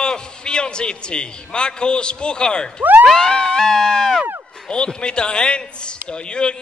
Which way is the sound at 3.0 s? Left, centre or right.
Centre.